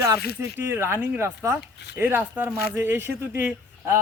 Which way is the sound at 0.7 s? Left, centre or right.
Right.